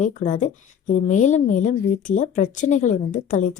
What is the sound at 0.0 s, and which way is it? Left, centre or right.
Speech, left.